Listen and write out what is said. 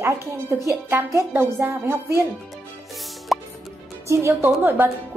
iCan thực hiện cam kết đầu ra với học viên. 9 yếu tố nổi bật của